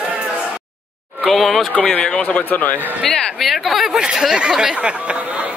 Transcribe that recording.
Cómo hemos comido, mira cómo se ha puesto Noé. Mira, mirad cómo me he puesto de comer.